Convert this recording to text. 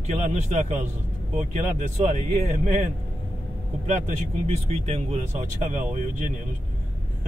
Ochelari, nu știu dacă l-ați văzut, cu ochelari de soare, yeah, man, cu pleată și cu un biscuite în gură sau ce avea, o Eugenie, nu știu.